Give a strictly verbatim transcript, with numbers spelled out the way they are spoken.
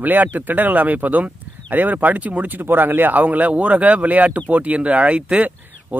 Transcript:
விளையாட்டு திடல்கள் அமைப்பதும், அதே மாதிரி படித்து முடிச்சுட்டு போகிறாங்க இல்லையா, அவங்கள ஊரக விளையாட்டு போட்டி என்று அழைத்து ஒரு